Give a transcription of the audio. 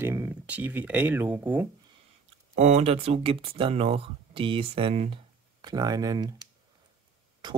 Dem TVA-Logo. Und dazu gibt es dann noch diesen kleinen